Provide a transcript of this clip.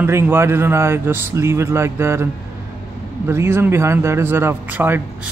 Wondering why didn't I just leave it like that, and the reason behind that is that I've tried